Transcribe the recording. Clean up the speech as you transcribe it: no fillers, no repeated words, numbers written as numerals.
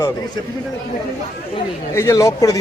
এই যে লক করে।